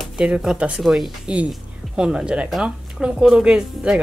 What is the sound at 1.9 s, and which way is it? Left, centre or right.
Speech, centre.